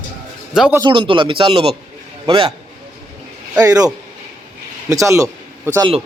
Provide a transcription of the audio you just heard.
जाऊ का सोडून तुला? मी चाललो बघ बब्या. ए हिरो, मी चाललो, हो चाललो.